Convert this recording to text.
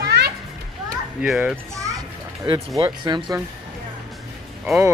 Yeah, it's what, Samsung? Oh,